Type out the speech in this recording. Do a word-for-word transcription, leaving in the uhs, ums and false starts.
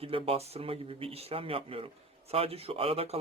Şekilde bastırma gibi bir işlem yapmıyorum. Sadece şu arada kalan